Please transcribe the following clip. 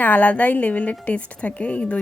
আলাদাই লেভেলের টেস্ট থাকে এই দই।